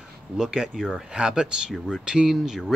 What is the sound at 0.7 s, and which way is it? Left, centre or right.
Speech, centre.